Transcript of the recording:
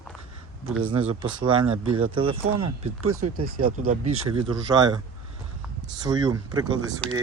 Буде знизу посилання біля телефону. Підписуйтесь, я туди більше відгружаю приклади своєї.